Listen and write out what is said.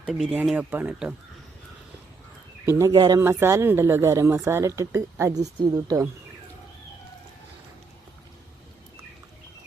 ബിരിയാണി വെപ്പാണ് കേട്ടോ. പിന്നെ ഗരം മസാല ഉണ്ടല്ലോ, ഗരം മസാല ഇട്ടിട്ട് അഡ്ജസ്റ്റ് ചെയ്തു കേട്ടോ.